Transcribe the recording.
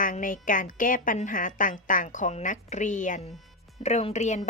างในการแก้ปัญหาต่างๆของนักเรียน โรงเรียน